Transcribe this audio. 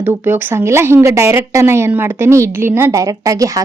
ಅದು ಉಪಯೋಗಿಸಂಗಿಲ್ಲ. ಹಿಂಗೆ ಡೈರೆಕ್ಟನ ಏನು ಮಾಡ್ತೇನೆ, ಇಡ್ಲಿನ ಡೈರೆಕ್ಟಾಗಿ.